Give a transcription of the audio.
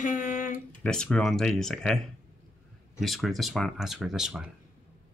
Let's screw on these, okay? You screw this one, I screw this one.